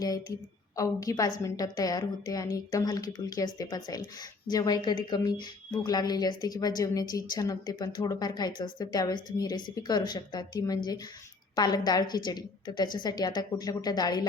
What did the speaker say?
आहे ती अवघी 5 मिनटात तयार होते आणि एकदम हलकी फुलकी असते पचायला. जेव्हाही कधी कमी भूक लागलेली असते किंवा जेवणाची इच्छा नसते पण थोडंफार खायचं असतं, त्यावेळेस तुम्ही ही रेसिपी करू शकता. ती म्हणजे पालक डाळ खिचडी. तर त्याच्यासाठी आता कुठल्या कुठल्या डाळी.